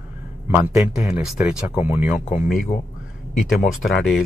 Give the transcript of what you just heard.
Mantente en estrecha comunión conmigo y te mostraré.